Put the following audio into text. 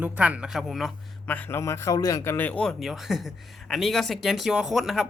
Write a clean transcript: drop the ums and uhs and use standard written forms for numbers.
ทุกท่านนะครับผมเนาะมาเรามาเข้าเรื่องกันเลยโอ้เดี๋ยว อันนี้ก็สแกน QR code นะครับ